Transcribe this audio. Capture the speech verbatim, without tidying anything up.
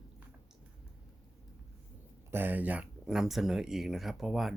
แต่อยากนำเสนออีกนะครับ เพราะว่า